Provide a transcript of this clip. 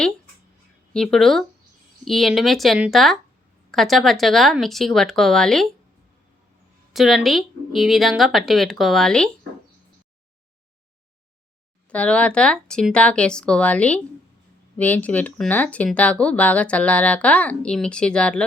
ఇప్పుడు ఈ ఎండుమిర్చి అంతా కచ్చపచ్చగా మిక్సీకి పట్టుకోవాలి. చూడండి, ఈ విధంగా పట్టి పెట్టుకోవాలి. తర్వాత చింతాకు వేసుకోవాలి. వేయించి పెట్టుకున్న చింతాకు బాగా చల్లారాక ఈ మిక్సీ జార్లో.